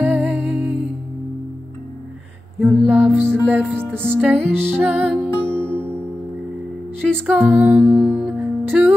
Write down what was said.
Your love's left the station, she's gone to.